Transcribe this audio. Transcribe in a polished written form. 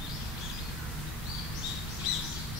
(no speech)